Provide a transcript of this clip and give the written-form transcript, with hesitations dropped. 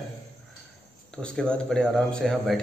तो उसके बाद बड़े आराम से यहाँ बैठे।